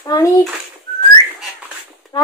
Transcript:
Rani.